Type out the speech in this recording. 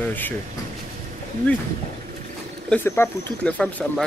Oui. Et c'est pas pour toutes les femmes ça marche.